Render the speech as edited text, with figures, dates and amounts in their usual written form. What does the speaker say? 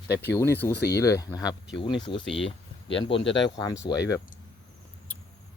แต่ผิวนี่สูสีเลยนะครับ ผิวนี่สูสี เหรียญบนจะได้ความสวยแบบ